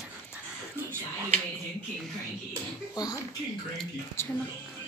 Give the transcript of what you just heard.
What? King Cranky.